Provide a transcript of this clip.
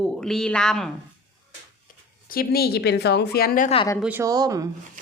รีรัมย์ คลิปนี้จะเป็นสองเซียนเด้อค่ะท่านผู้ชม